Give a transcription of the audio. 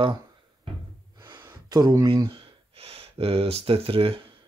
Torumin z Tetry.